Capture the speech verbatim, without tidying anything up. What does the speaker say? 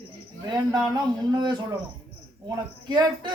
வேண்டான்னா முன்னவே சொல்லணும். உனக்கு கேட்டு.